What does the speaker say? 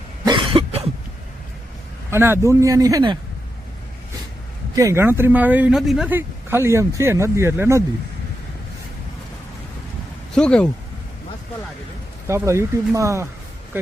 અને આ દુનિયાની છે ને ક્યાંય ગણતરીમાં આવે એવી નદી નથી, ખાલી એમ છે નદી એટલે નદી. શું કેવું? મસ્ત લાગે છે. તો આપણા યુટ્યુબમાં.